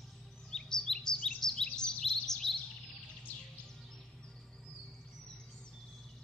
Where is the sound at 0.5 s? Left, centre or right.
Centre.